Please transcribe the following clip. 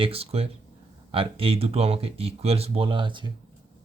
X square. আর এই দুটো আমাকে ইকুয়ালস বলা আছে।